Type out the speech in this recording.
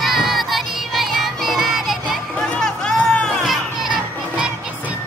踊りはやめられぬ。